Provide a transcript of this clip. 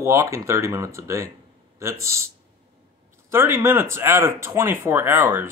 Walking 30 minutes a day. That's 30 minutes out of 24 hours.